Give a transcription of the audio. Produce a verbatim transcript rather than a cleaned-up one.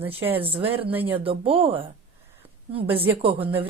Означає звернення до Бога, ну, без якого навряд.